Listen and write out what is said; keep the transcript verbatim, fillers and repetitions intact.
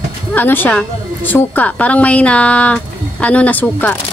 Ano siya? Suka. Parang may na, ano na suka.